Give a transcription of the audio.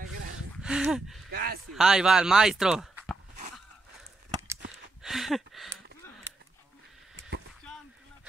Casi. Ahí va el maestro.